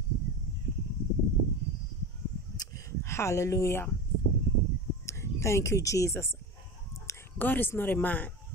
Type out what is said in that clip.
Hallelujah. Thank you, Jesus. God is not a man.